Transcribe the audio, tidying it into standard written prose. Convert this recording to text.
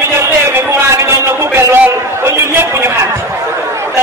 Ñu jël réew mi, courant bi doon na coupé lool ba ñun ñëpp ñu xàtt.